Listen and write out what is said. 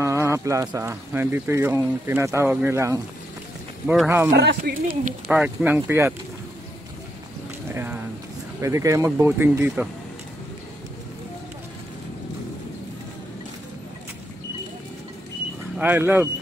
Plaza, nandito yung tinatawag nilang Burnham Park ng Piat. Ayan. Pwede kayo mag-boating dito. I love